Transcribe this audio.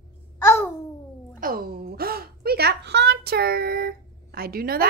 Oh. Oh, we got Haunter. I do know that.